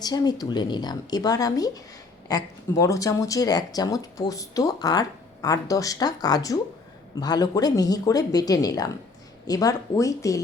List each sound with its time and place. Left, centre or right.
0.0 s speech: centre